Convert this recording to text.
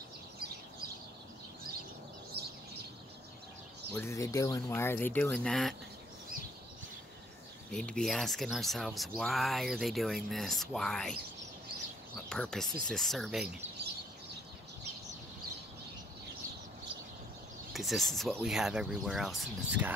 What are they doing? Why are they doing that? We need to be asking ourselves, why are they doing this? Why? What purpose is this serving? Because this is what we have everywhere else in the sky.